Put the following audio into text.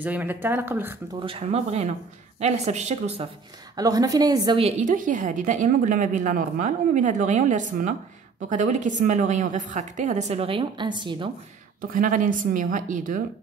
الزاوية ما عندها حتى علاقة بالخط، ندورو شحال ما بغينا غير على حساب الشكل وصافي. Alors هنا فين هي الزاوية I2؟ هي هذه، دائما قلنا ما بين la normale وما بين هاد le rayon اللي رسمنا. Donc هذا هو اللي كيتسمى le rayon réfracté، هذا c'est le rayon incident. Donc هنا غادي نسميوها I2.